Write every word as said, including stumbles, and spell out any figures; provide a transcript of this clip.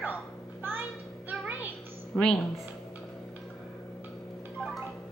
Find the rings. Rings.